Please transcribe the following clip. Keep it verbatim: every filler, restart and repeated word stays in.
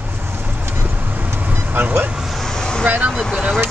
On what? Right on Laguna. We're